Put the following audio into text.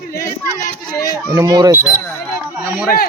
ಇನ್ನು ಮೂರೈತೆ ಸರ್.